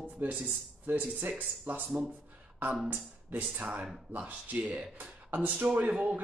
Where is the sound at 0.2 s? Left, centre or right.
Right.